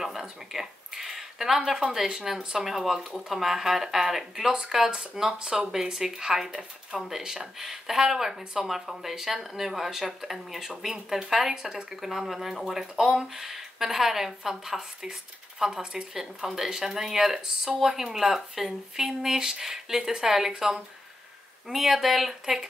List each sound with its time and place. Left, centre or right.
0.0 s a sound: centre
1.8 s speech: centre
12.0 s speech: centre